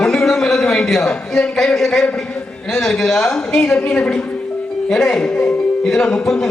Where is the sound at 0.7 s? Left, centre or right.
Centre.